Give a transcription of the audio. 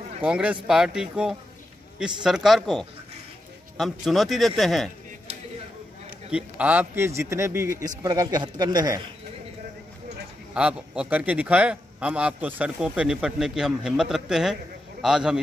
Congress party को, इस सरकार को हम चुनौती देते हैं कि आपके जितने भी इस प्रकार के हथकंडे हैं आप करके दिखाएं, हम आपको सड़कों पे निपटने की हम हिम्मत रखते हैं। आज हम।